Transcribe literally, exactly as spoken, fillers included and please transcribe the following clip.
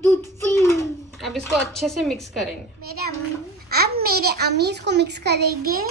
दूध फुल। अब इसको अच्छे से मिक्स करेंगे। मेरे अम्मी, अब मेरे अम्मी इसको मिक्स करेंगे।